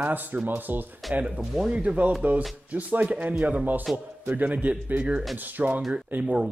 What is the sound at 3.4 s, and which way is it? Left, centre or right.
Speech, right.